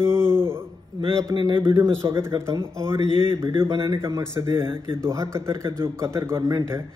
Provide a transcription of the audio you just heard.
तो मैं अपने नए वीडियो में स्वागत करता हूं और ये वीडियो बनाने का मकसद ये है कि दोहा कतर का जो कतर गवर्नमेंट है।